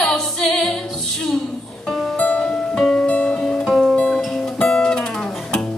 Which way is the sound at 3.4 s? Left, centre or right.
Centre.